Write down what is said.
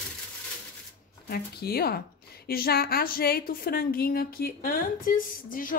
Aqui, ó. E já ajeito o franguinho aqui antes de jogar.